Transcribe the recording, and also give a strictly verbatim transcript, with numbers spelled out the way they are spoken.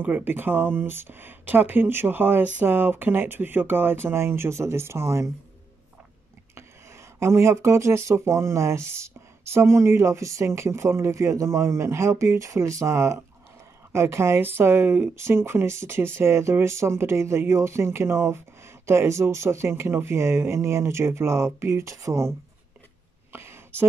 It becomes. Tap into your higher self, connect with your guides and angels at this time. And we have Goddess of Oneness. Someone you love is thinking fondly of you at the moment. How beautiful is that? Okay, so synchronicities here. There is somebody that you're thinking of that is also thinking of you in the energy of love. Beautiful. So